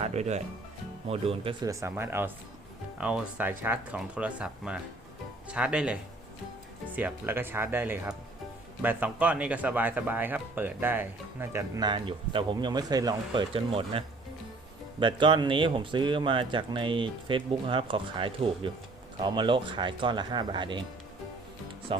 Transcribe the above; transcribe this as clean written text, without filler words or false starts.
ร์จไว้ด้วย โมดูลก็คือสามารถเอาสายชาร์จของโทรศัพท์มาชาร์จได้เลย เสียบแล้วก็ชาร์จได้เลยครับ แบต2ก้อนนี่ก็สบายสบายครับ เปิดได้น่าจะนานอยู่ แต่ผมยังไม่เคยลองเปิดจนหมดนะ แบตก้อนนี้ผมซื้อมาจากใน Facebook ครับ เขาขายถูกอยู่ เขามาโละขายก้อนละ 5 บาทเอง